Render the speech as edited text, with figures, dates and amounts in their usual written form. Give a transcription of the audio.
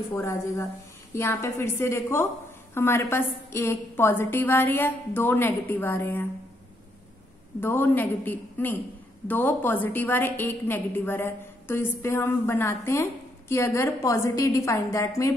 4 आ जाएगा। यहाँ पे फिर से देखो हमारे पास एक पॉजिटिव आ रही है, दो नेगेटिव आ रहे हैं, दो नेगेटिव नहीं, दो पॉजिटिव आ रहे, एक नेगेटिव आ रहा है। तो इस पे हम बनाते हैं कि अगर positive define, that mean.